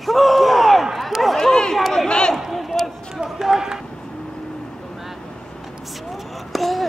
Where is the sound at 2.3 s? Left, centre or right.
Centre.